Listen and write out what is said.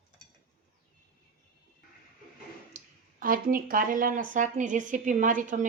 આજની કારેલાના શાકની રેસીપી મારી તમને.